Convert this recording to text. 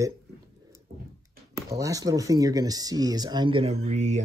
The last little thing you're gonna see is I'm gonna